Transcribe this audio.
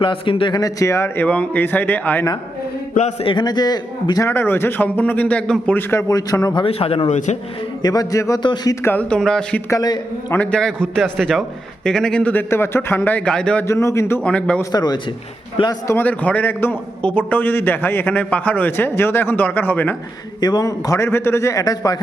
Plus কিন্তু এখানে chair এবং এই সাইডে আয়না, প্লাস এখানে যে বিছানাটা রয়েছে সম্পূর্ণ কিন্তু একদম পরিষ্কার পরিচ্ছন্নভাবেই সাজানো রয়েছে। এবার যেহেতু শীতকাল, তোমরা শীতকালে অনেক জায়গায় ঘুরতে আসতে চাও, এখানে কিন্তু দেখতে পাচ্ছ ঠান্ডায় গায়ে দেওয়ার জন্যও কিন্তু অনেক ব্যবস্থা রয়েছে। প্লাস তোমাদের ঘরের একদম ওপরটাও যদি দেখাই, এখানে পাখা রয়েছে, যেহেতু এখন দরকার হবে না। এবং ঘরের ভেতরে যে অ্যাটাচ পায়খানা।